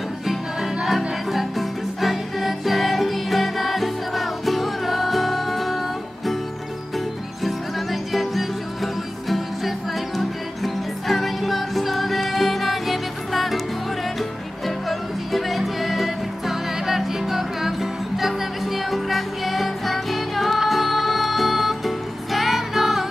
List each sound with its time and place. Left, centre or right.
0.8 s music: centre
7.4 s music: centre
14.9 s music: centre